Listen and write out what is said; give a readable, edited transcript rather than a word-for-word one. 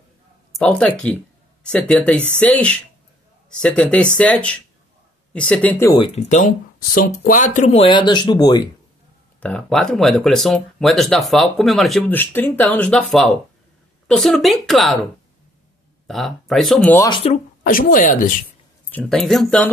Falta aqui 76, 77 e 78. Então, são quatro moedas do boi. Tá? Quatro moedas. Coleção Moedas da FAO, comemorativo dos 30 anos da FAO. Estou sendo bem claro. Tá? Para isso eu mostro as moedas. A gente não está inventando.